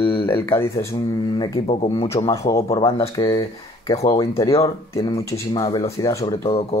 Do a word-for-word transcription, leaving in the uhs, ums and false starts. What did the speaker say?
El Cádiz es un equipo con mucho más juego por bandas que, que juego interior, tiene muchísima velocidad, sobre todo con